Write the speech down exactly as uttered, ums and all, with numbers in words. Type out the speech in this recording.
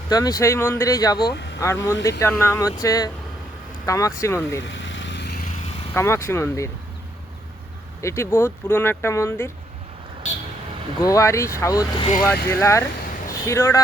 তো আমি সেই মন্দিরেই যাব। আর মন্দিরটার নাম হচ্ছে কামাক্ষী মন্দির। কামাক্ষী মন্দির এটি বহুত পুরনো একটা মন্দির, গোয়ারই সাউথ গোয়া জেলার শিরোড়া।